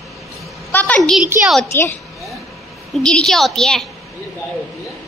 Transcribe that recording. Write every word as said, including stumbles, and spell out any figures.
पापा गिर क्या होती है? गिर क्या होती है? ये गाय होती है।